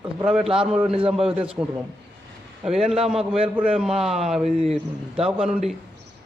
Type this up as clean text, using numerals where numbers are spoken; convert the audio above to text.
ప్రైవేట్లో ఆర్మూర్ నిజామాబాద్ తెచ్చుకుంటున్నాం. అవి ఏంలా మాకు వేల్పూర్ మా ఇది దవాఖాన నుండి.